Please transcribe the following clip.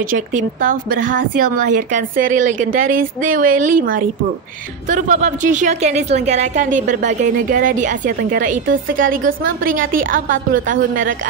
Project Team TAF berhasil melahirkan seri legendaris DW5000. Tur pop-up G-Shock yang diselenggarakan di berbagai negara di Asia Tenggara itu sekaligus memperingati 40 tahun merek.